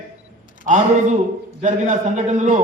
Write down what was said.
ఆ రోజు జరిగిన సంఘటనలో.